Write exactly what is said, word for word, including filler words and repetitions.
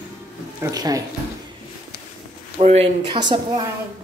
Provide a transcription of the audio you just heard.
Okay. We're in Casablanca.